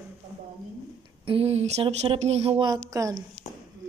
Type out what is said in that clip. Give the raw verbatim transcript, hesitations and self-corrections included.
Mm, sarap-sarap niyang hawakan.